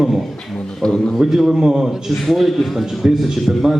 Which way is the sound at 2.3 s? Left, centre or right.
Centre.